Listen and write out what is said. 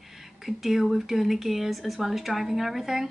could deal with doing the gears as well as driving and everything.